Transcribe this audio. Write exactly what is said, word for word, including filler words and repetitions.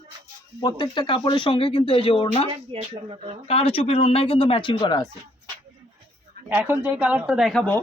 প্রত্যেকটা কাপড়ের সঙ্গে কিন্তু এই যে ওড়না, কারচুপির ওড়নায় কিন্তু ম্যাচিং করা আছে। এখন যে কালারটা দেখাবো।